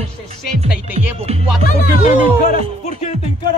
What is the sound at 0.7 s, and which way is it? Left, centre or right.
Music, centre.